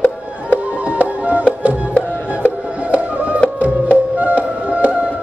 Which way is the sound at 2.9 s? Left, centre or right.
Right.